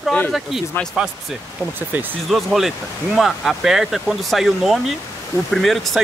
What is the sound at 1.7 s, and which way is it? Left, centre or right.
Speech, right.